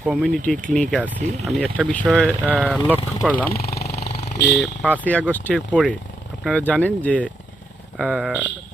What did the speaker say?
Community ক্লিনিকে আছি। আমি একটা বিষয় লক্ষ্য করলাম যে 5ই আগস্টের পরে আপনারা জানেন যে